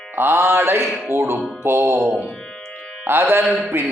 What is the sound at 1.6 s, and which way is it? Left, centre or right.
Mantra, right.